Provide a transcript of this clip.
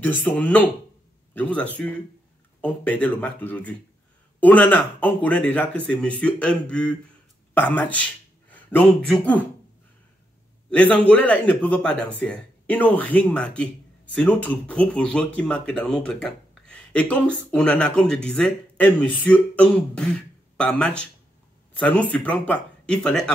De son nom, je vous assure, on perdait le match d'aujourd'hui. Onana, on connaît déjà que c'est monsieur un but par match. Donc, du coup, les Angolais, là, ils ne peuvent pas danser. Hein. Ils n'ont rien marqué. C'est notre propre joueur qui marque dans notre camp. Et comme Onana, comme je disais, est monsieur un but par match, ça ne nous surprend pas. Il fallait